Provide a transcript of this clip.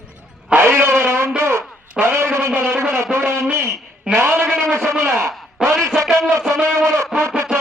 ఐదవ రౌండ్ 1500 అడుగుల దూరాన్ని 4 నిమిషముల 10 సెకండ్ల సమయంలో పూర్తి.